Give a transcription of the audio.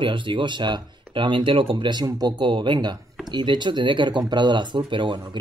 Ya os digo, o sea, realmente lo compré así un poco, venga. Y de hecho tendría que haber comprado el azul, pero bueno, el